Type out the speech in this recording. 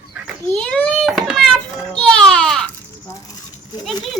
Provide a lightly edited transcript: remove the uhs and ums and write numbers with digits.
ইলিশ মাছকে। এটা কি?